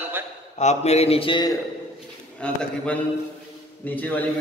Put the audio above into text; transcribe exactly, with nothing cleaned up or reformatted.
आप मेरे नीचे तकरीबन नीचे वाली।